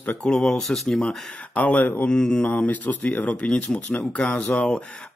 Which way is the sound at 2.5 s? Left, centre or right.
Left.